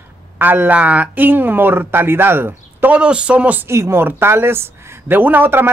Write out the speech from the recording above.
A la inmortalidad. Todos somos inmortales. De una u otra manera.